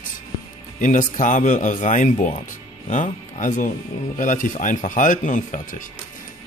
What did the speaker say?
in das Kabel reinbohrt. Ja, also relativ einfach halten und fertig.